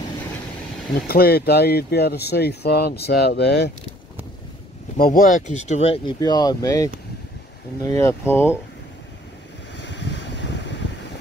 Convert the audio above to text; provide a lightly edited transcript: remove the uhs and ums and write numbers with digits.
On a clear day you'd be able to see France out there. My work is directly behind me in the airport.